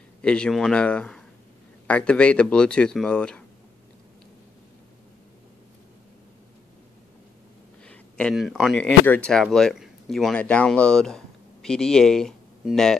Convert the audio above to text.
Is you want to activate the Bluetooth mode, and on your Android tablet you want to download PdaNet